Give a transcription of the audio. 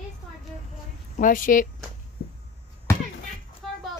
Oh shit.